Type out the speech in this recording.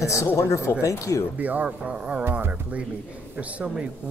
That's so wonderful. Thank you. It'd be our honor, believe me. There's so many.